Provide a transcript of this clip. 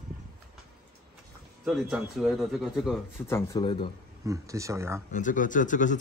这里长出来的，这个是长出来的。嗯，这小芽。嗯，这个是。